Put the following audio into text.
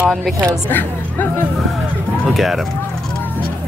On because Look at him.